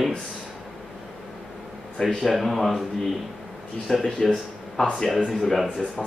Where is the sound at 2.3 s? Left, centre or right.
Centre.